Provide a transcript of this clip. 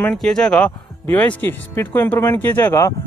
किया जाएगा, डिवाइस की स्पीड को इम्प्रूवमेंट किया जाएगा।